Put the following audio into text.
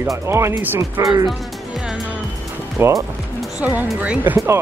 Like, oh, I need some food. Yeah, no. What? I'm so hungry.